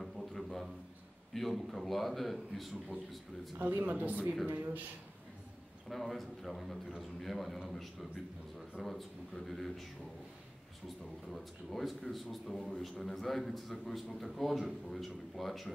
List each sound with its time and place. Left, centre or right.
0.0 s a sound: centre
1.3 s a man's voice: centre
3.5 s speech: right
4.5 s speech: right
5.9 s a man's voice: centre
11.3 s a man's voice: centre